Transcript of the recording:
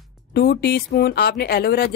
2 teaspoon आपने aloe vera.